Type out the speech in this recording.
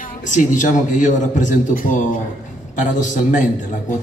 Sì, diciamo che io rappresento un po' paradossalmente la quota.